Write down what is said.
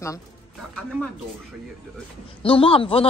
Мам. А нема довшої. Ну, мам, воно.